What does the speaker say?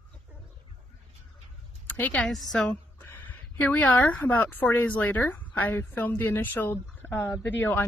Hey guys, so here we are about 4 days later. I filmed the initial video on